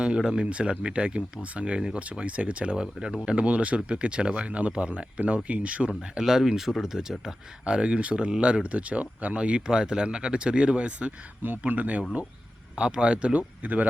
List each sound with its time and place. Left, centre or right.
0.0 s speech: centre
5.9 s speech: centre
7.6 s speech: right
13.6 s speech: right